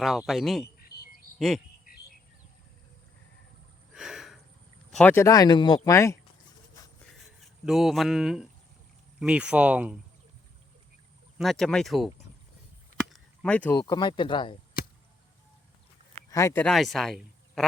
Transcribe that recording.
เราไปนี่ นี่ พอจะได้หนึ่งหมกไหม ดูมันมีฟอง น่าจะไม่ถูก ไม่ถูกก็ไม่เป็นไร ให้แต่ได้ใส่